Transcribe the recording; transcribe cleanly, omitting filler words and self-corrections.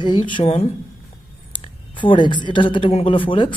8 সমান 4x, এটার সাথে এটা গুণ করলে 4x।